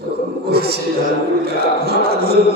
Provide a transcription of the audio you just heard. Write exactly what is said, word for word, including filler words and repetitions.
তখন কইছে, উল্টা।